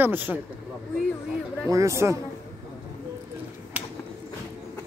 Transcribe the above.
Musun? Uyuyor, uyuyor. Bırak. Uyusun.